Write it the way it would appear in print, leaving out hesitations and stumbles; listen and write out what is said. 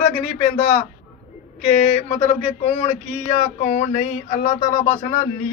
فرق نہیں پیندا کہ مطلب کہ کون کی آ، کون نہیں۔ اللہ تعالیٰ بس نا۔